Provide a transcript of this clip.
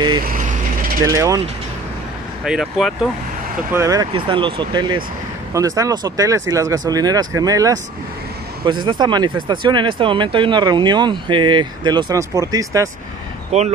De León a Irapuato. Usted puede ver, aquí están los hoteles, donde están los hoteles y las gasolineras gemelas. Pues está esta manifestación. En este momento hay una reunión de los transportistas con